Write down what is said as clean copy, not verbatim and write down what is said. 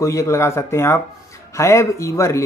कोई एक लगा सकते हैं आप। Have ever.